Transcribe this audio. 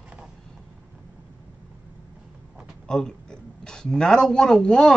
Not a 101.